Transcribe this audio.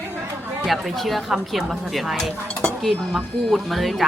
อย่าไปเชื่อคำเขียนภาษาไทย กินมะกรูดมาเลยจ้ะ